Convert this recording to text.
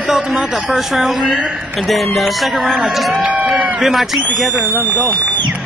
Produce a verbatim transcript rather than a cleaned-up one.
Felt him out that first round, and then the second round, I just bit my teeth together and let him go.